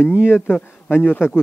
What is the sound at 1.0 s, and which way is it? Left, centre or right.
Speech, left.